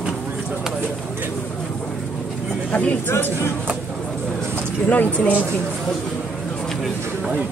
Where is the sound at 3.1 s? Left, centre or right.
Left.